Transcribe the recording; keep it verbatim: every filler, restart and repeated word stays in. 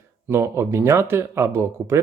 Но обміняти або купити.